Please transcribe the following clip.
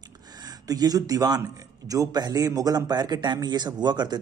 तो ये जो दीवान जो पहले मुगल अंपायर के टाइम में ये सब हुआ करते।